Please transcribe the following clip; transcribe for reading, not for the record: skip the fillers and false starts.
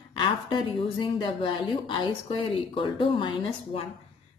After using the value I square equal to minus 1.